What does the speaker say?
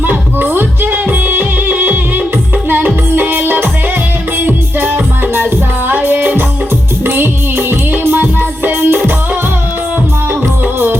సమకూర్చెనే. నన్నెల ప్రేమించ మనసాయెను, నీ మనసెంతో మహో.